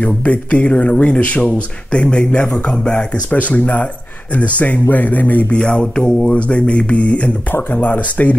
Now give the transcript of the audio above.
Your big theater and arena shows, they may never come back, especially not in the same way. They may be outdoors, they may be in the parking lot of stadiums.